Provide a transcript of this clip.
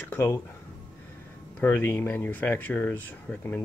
Coat per the manufacturer's recommendation.